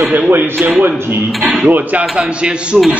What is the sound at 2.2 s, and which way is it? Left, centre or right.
Speech, right.